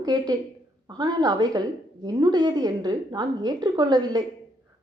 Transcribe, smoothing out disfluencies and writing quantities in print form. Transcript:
கேட்டேன். ஆனால் அவைகள் என்னுடையது என்று நான் ஏற்றுக்கொள்ளவில்லை.